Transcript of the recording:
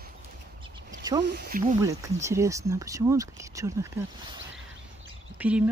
В чем бублик, интересно? Почему он в каких-то черных пятнах?